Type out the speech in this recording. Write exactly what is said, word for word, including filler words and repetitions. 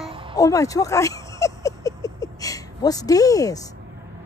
Oh my chokai. What's this?